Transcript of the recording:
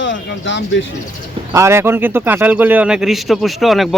কারণ দাম বেশি। আর এখন কিন্তু কাঁঠালগুলি অনেক হৃষ্টপুষ্ট, অনেক।